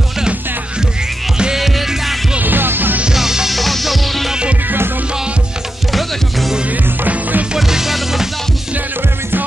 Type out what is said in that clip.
On up now. Yeah, that's what we got. Also on up for Big Brother Mark. Brother coming for you. For the Big Brother Mustafa standing very tall.